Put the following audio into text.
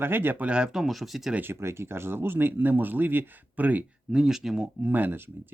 Трагедія полягає в тому, що всі ці речі, про які каже Залужний, неможливі при нинішньому менеджменті.